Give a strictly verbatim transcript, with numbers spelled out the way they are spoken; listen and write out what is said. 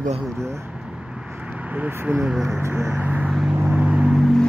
Neighborhood, yeah. Beautiful neighborhood, yeah.